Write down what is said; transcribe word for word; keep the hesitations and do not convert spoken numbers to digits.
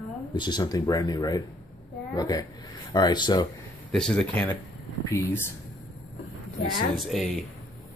This is something brand new, right? Yeah. Okay. All right, so this is a can of peas. This Yeah. is a